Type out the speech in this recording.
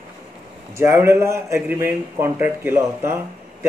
ज्या वेळेला agreement contract केला होता.